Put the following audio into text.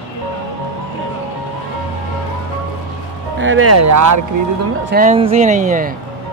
अरे यार कृति, तुम्हें सेंस ही नहीं है।